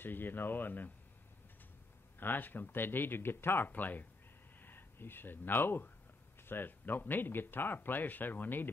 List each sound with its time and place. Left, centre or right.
0.0 s speech: left
2.1 s speech: left